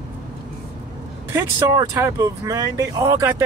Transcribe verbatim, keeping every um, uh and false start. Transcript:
Pixar type of, man, they all got that.